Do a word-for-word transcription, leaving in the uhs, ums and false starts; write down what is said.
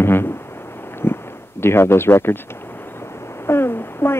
Mm-hmm. Do you have those records? Um, my